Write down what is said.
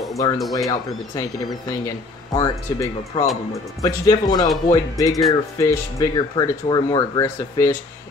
Learn the way out through the tank and everything and aren't too big of a problem with them. But you definitely want to avoid bigger fish, bigger predatory, more aggressive fish.